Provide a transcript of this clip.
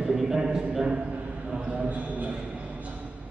Jahitan itu sudah melanggar sunnah.